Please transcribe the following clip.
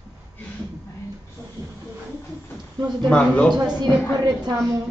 Más Nosotros hemos hecho 2. así, después restamos.